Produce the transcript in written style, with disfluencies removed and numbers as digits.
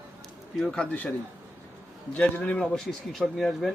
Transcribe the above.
Pure খাদ্য শাড়ি, যা যেটা নেবেন অবশ্যই স্ক্রিনশট নিয়ে আসবেন।